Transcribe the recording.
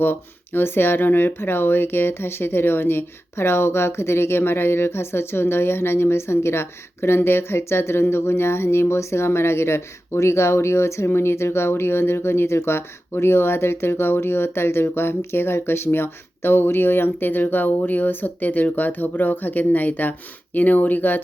모세 아론을 파라오에게 다시 데려오니 파라오가 그들에게 말하기를 가서 주 너희 하나님을 섬기라. 그런데 갈 자들은 누구냐 하니 모세가 말하기를 우리가 우리의 젊은이들과 우리의 늙은이들과 우리의 아들들과 우리의 딸들과 함께 갈 것이며 또 우리의 양떼들과 우리의 소떼들과 더불어 가겠나이다. 이는 우리가